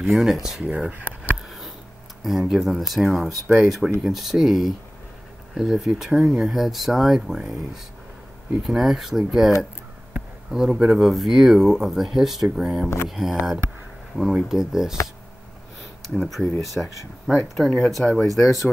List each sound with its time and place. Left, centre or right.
0.0 s speech: centre
0.7 s speech: right
2.2 s speech: centre
6.5 s speech: centre
10.5 s speech: centre
16.2 s speech: centre